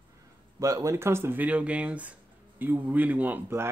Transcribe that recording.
But when it comes to video games, you really want black.